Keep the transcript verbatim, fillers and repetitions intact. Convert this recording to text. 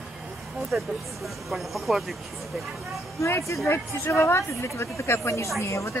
Ну, вот это прикольно, похоже чуть-чуть. Ну, эти, да, тяжеловаты для тебя, ты такая понежнее. Вот.